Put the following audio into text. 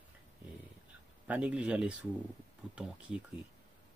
E pa neglije ale sou bouton ki ekri.